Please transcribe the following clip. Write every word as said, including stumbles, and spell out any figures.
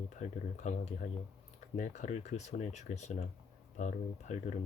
팔들을 강하게 하여 내 칼을 그 손에 주겠으나 바로의 팔들은.